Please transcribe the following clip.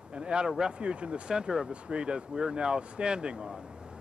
And add a refuge in the center of the street as we're now standing on.